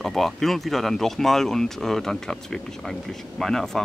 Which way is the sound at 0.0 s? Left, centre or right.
Centre.